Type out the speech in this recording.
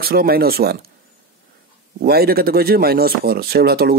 ଏକ୍ସର -1, ୱାଇରେ କେତେ କହିଛି? -4। ସେଇଭଳିଆ ତଳକୁ।